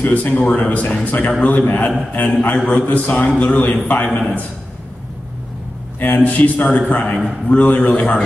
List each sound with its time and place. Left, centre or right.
0.0 s a man's voice: left
5.9 s a man's voice: left